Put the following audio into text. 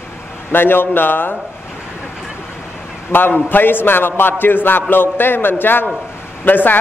ណាញោមណា។ បើ20ស្មើមួយបត់ជើងស្ដាប់លោកទេ មិនចឹង ដោយសារ